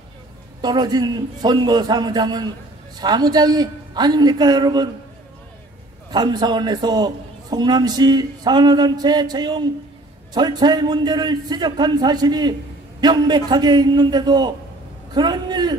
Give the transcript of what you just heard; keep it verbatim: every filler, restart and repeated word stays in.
떨어진 선거사무장은 사무장이 아닙니까, 여러분? 감사원에서 성남시 산하단체 채용 절차의 문제를 지적한 사실이 명백하게 있는데도 그런 일